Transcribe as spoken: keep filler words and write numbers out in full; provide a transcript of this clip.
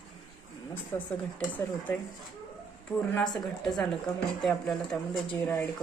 मस्त असं घट्टसर होतं आहे. पूर्ण असं घट्ट झालं का मग ते आपल्याला त्यामध्ये जिरा ॲड.